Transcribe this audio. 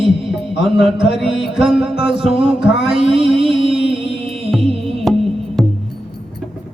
અનખરી ખંત શું ખાઈ.